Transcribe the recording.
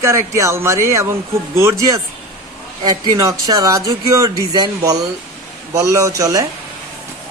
একটি আলমারি এবং খুব গর্জিয়াস একটি নকশা, রাজকীয় ডিজাইন বললেও চলে।